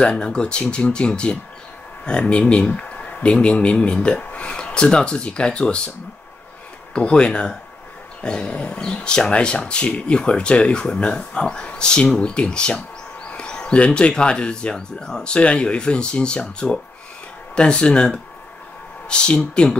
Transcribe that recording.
然能够清清净净，明明灵灵明明的，知道自己该做什么，不会呢，想来想去，一会儿这个一会儿那，心无定向。人最怕就是这样子啊，虽然有一份心想做，但是呢，心定不。